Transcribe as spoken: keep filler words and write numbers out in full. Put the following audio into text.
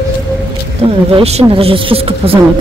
To mamy wejście, na razie jest wszystko pozamykane.